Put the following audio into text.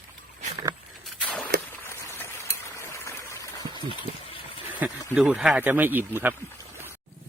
ดูท่าจะไม่อิ่มครับ